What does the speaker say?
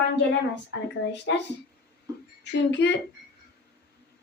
An gelemez arkadaşlar. Çünkü.